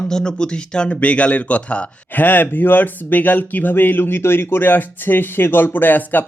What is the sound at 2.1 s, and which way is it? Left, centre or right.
Speech, left.